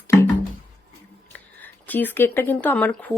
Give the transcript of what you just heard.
Cheese কেকটা কিন্তু আমার খুব।